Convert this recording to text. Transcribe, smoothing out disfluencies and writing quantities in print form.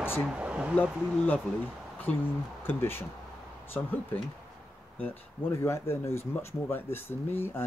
It's in lovely, lovely, clean condition. So I'm hoping that one of you out there knows much more about this than me and